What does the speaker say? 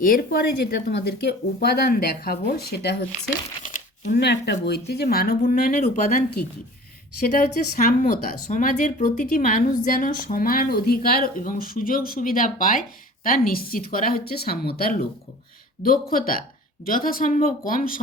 এরপরে যেটা তোমাদেরকে উপাদান দেখাবো সেটা হচ্ছে অন্য একটা বইতে, যে মানব উন্নয়নের উপাদান কি কি, সেটা হচ্ছে সাম্যতা। সমাজের প্রতিটি মানুষ যেন সমান অধিকার এবং সুযোগ সুবিধা পায় তা নিশ্চিত করা হচ্ছে সাম্যতার লক্ষ্য। দক্ষতা, যথাসম্ভব কম।